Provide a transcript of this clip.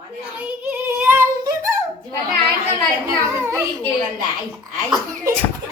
Tata, 1941.